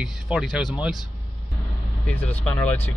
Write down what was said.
40,000 miles. These are the spanner lights you